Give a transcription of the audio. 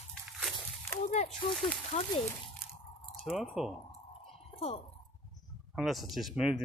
All that chalk was covered. That's what I thought. Oh. Unless it just moved.